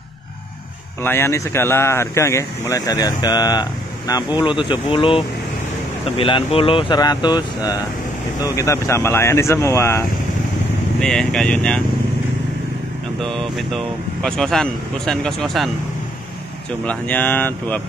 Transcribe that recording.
Melayani segala harga nggih, mulai dari harga 60, 70, 90, 100. Nah, itu kita bisa melayani semua. Ini ya kayunya untuk pintu kos-kosan, kusen kos-kosan. Jumlahnya 12.